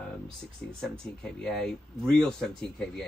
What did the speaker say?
16, 17 kVA, real 17 kVA.